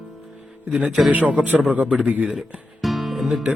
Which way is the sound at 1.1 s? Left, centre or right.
Right.